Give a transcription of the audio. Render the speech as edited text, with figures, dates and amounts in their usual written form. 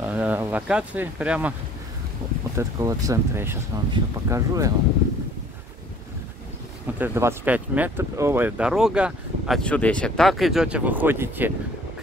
Локации прямо вот этого центра. Я сейчас вам все покажу. Вот это 25 метровая дорога. Отсюда, если так идете, выходите.